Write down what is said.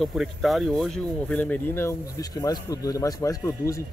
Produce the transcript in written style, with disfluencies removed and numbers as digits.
Por hectare, hoje, uma ovelha merina é um dos bichos que mais produz, animais que mais produzem.